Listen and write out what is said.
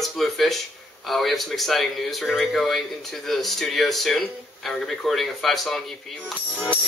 It's Bluefish. We have some exciting news. We're going to be going into the studio soon, and we're going to be recording a 5-song EP.